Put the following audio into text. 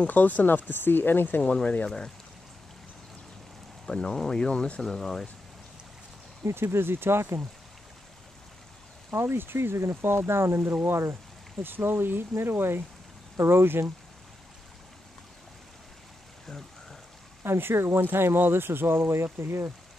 Close enough to see anything one way or the other. But no, you don't listen as always. You're too busy talking. All these trees are going to fall down into the water. They're slowly eating it away. Erosion. Yep. I'm sure at one time all this was all the way up to here.